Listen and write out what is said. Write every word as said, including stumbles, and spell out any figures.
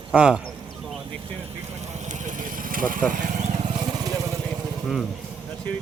ಹಾಂ. So next treatment ಮಾಡ್ತಾರೆ. ಬರ್ತಾರೆ. ಲೆವೆಲಲ್ಲಿ. ಹ್ಞೂ. ನರ್ಸರಿ.